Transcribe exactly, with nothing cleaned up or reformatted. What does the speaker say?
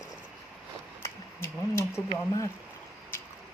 น้ำซุปร้อนมาก